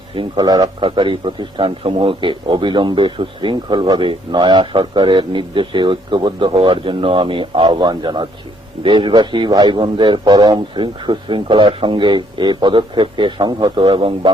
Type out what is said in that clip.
শৃঙ্খলা রক্ষাকারী প্রতিষ্ঠানসমূহকে অবিলম্বে সুশৃঙ্খলভাবে নয়া সরকারের নির্দেশে ঐক্যবদ্ধ হওয়ার জন্য আমি আহ্বান জানাচ্ছি। দেশবাসী ভাই বোনদের পরম সুশৃঙ্খলার সঙ্গে এ পদক্ষেপকে সংহত এবং।